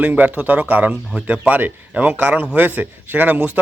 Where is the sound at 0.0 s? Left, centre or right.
Right.